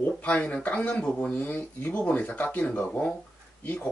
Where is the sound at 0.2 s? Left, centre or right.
Centre.